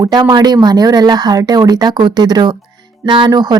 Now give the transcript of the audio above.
ಊಟ ಮಾಡಿ ಮನೆಯವರೆಲ್ಲ ಹರಟೆ ಹೊಡಿತಾ ಕೂತಿದ್ರು. ನಾನು.